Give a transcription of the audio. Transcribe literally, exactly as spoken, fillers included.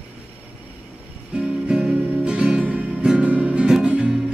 (no speech)